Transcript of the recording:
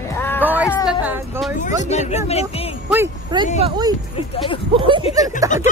Gores na ta, gores. Uy, red man, Uy, red pa, uy. Uy.